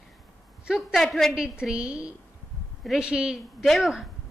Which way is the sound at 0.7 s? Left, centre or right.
Centre.